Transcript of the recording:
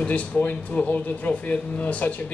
This point to hold the trophy in such a big.